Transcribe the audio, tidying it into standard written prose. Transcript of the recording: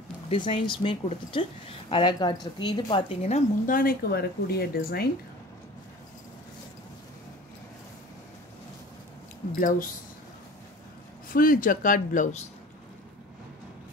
டிசைன்ஸுமே கொடுத்துட்டு அழகாட்டிருக்கு. இது பார்த்தீங்கன்னா முந்தானைக்கு வரக்கூடிய design. Blouse full jacquard blouse.